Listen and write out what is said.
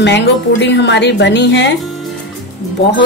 Mango pudding हमारी बनी है, बहुत।